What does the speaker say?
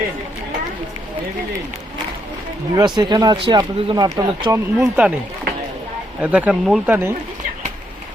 Viewers, এখানে আছে আপনাদের জন্য আটটা হলো মুলতানি। এই দেখেন মুলতানি।